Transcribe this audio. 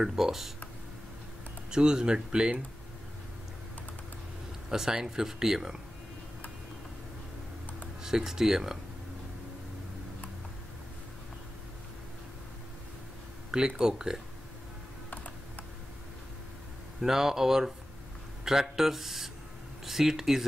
Boss. Choose midplane, assign 50 mm, 60 mm. Click OK. Now our tractor's seat is